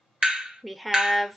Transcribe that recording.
We have